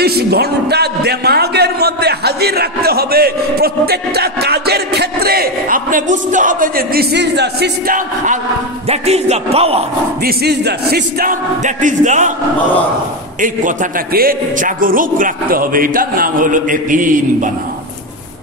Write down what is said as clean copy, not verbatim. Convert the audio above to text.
ঘন্টা দেমাগের মধ্যে হাজির রাখতে হবে। প্রত্যেকটা কাজের ক্ষেত্রে আপনি বুঝতে হবে যে this is the system R that is the power, this is the system, that is the, এই কথাটাকে জাগরুক রাখতে হবে। এটার নাম হলো ইয়াকিন বানা।